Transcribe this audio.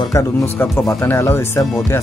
का नुस्खा आपको बताने वाला हूँ। इससे बहुत ही।